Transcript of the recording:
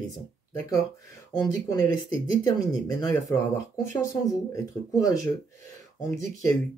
D'accord? On dit qu'on est resté déterminé. Maintenant, il va falloir avoir confiance en vous, être courageux. On me dit qu'il y a eu